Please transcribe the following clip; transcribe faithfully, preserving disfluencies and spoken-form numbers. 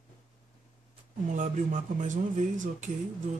Vamos lá abrir o mapa mais uma vez, ok. Do